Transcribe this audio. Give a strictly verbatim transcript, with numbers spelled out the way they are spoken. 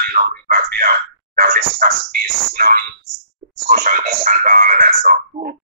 You know, we have to have, have a space, you know what I mean? Social distance and all of that stuff.